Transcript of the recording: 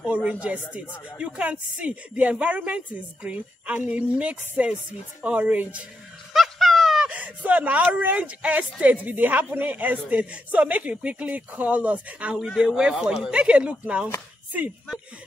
Orange Estate. You can see the environment is green and it makes sense with orange. So now Orange Estate be the happening estate. So make you quickly call us and we dey wait for you. Take a look now. See.